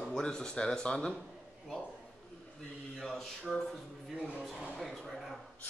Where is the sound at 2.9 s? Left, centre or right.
Centre.